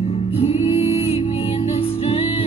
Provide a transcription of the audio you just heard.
Keep me in the strength.